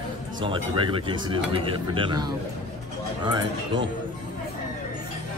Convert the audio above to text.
It's not like the regular quesadillas we get for dinner. No. All right, cool.